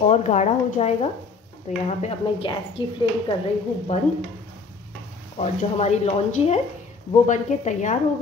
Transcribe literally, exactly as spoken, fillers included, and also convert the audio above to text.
और गाढ़ा हो जाएगा। तो यहाँ पे अब मैं गैस की फ्लेम कर रही हूँ बंद और जो हमारी लौंजी है वो बन के तैयार हो।